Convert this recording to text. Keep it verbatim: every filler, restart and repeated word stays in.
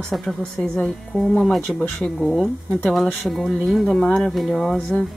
Mostrar pra vocês aí como a Madiba chegou. Então ela chegou linda, maravilhosa.